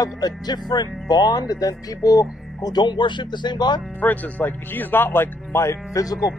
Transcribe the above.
A different bond than people who don't worship the same God? For instance, like, he's not like my physical